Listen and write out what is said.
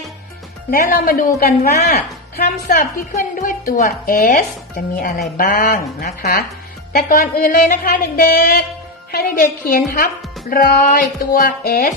และเรามาดูกันว่าคำศัพท์ที่ขึ้นด้วยตัว S จะมีอะไรบ้างนะคะ แต่ก่อนอื่นเลยนะคะเด็กๆ ให้เด็กๆเขียนทับรอยตัว S.